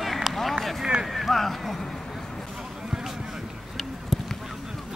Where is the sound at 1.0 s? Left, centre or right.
Centre.